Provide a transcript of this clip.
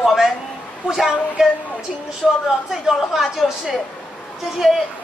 我们互相跟母亲说的最多的话就是这些。